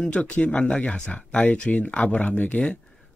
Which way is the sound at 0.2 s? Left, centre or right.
Left.